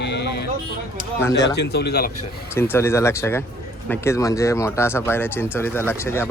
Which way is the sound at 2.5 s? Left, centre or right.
Centre.